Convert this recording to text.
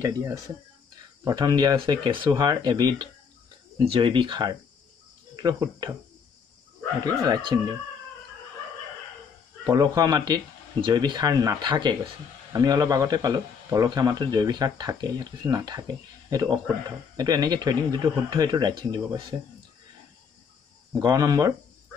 দিয়া আছে। প্ৰথম দিয়া আছে কেঁচুসাৰ এবিধ জৈৱিক সাৰ, এইটো শুদ্ধ, গতিকে ৰাইট চিন দিয়ক। পলসুৱা মাটিত জৈৱিক সাৰ নাথাকে কৈছে। আমি অলপ আগতে পালোঁ পলসুৱা মাটিত জৈৱিক সাৰ থাকে, ইয়াত কৈছে নাথাকে, এইটো অশুদ্ধ। এইটো এনেকৈ থৈ দিম, যিটো শুদ্ধ সেইটো ৰাইট চিন দিব কৈছে। গ নম্বৰ।